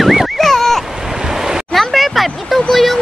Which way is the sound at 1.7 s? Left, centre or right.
Centre.